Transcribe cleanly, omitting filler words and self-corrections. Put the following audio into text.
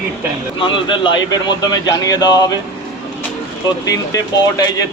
মানুষদের লাইভের মাধ্যমে জানিয়ে দেওয়া হবে। তো তিনটে পরোটায় যে।